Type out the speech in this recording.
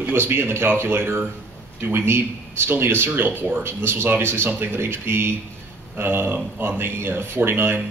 USB in the calculator, do we still need a serial port? And this was obviously something that HP on the 49.